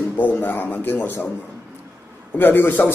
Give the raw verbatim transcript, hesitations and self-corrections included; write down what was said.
報唔係行萬經樂手嘛。咁有呢個收。